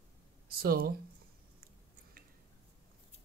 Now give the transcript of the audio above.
So.